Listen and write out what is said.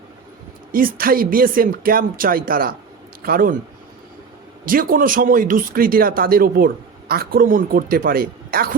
স্থায়ী BSF camp চায় তারা, কারণ যে কোনো সময় দুষ্কৃতীরা তাদের ওপর আক্রমণ করতে পারে। এখন।